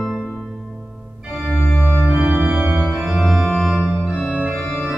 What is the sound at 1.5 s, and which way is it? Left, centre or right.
Organ, left.